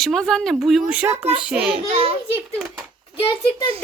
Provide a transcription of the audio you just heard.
Taşımaz anne, bu yumuşak bir şey. Demeyecektim. Gerçekten.